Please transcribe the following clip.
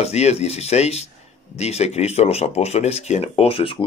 10:16 dice Cristo a los apóstoles: quien os escucha.